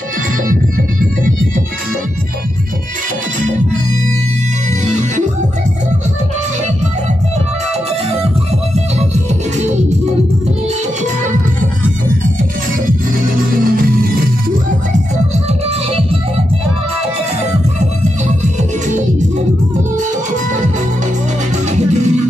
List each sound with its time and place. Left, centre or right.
4.8 s music: right
9.6 s music: right
12.8 s music: right
18.4 s music: right
21.6 s music: right